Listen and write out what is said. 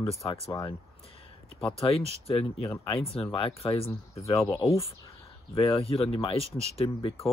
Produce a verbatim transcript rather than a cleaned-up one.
Bundestagswahlen. Die Parteien stellen in ihren einzelnen Wahlkreisen Bewerber auf. Wer hier dann die meisten Stimmen bekommt,